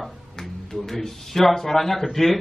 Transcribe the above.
Indonesia, suaranya gede.